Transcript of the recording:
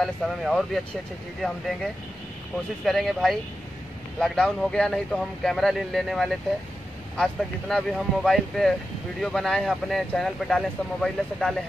वाले समय में और भी अच्छी अच्छी चीज़ें हम देंगे, कोशिश करेंगे भाई। लॉकडाउन हो गया, नहीं तो हम कैमरा लेने वाले थे। आज तक जितना भी हम मोबाइल पे वीडियो बनाए हैं, अपने चैनल पे डाले, सब मोबाइल से डाले हैं।